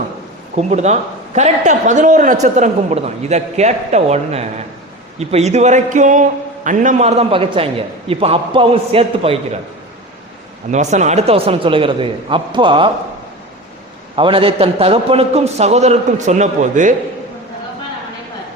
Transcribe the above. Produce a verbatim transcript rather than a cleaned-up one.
கும்பிடுதான். கரெக்டா பதினோரு நட்சத்திரம் கும்பிடுதான். இதை கேட்ட உடனே இப்ப இதுவரைக்கும் அண்ணன்மார் தான் பகைச்சாங்க, இப்ப அப்பாவும் சேர்த்து பகைக்கிறார். அந்த வசனம், அடுத்த வசனம் சொல்லுகிறது, அப்பா அவன் அதை தன் தகப்பனுக்கும் சகோதரருக்கும் சொன்னபோது தகப்பன் அவனை.